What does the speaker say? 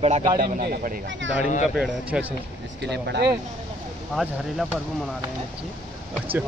बड़ा गड्ढा बनाना पड़ेगा। दाड़िम का पेड़ है। अच्छा। इसके लिए बड़ा। आज हरेला पर्व मना रहे हैं बच्चे। अच्छा।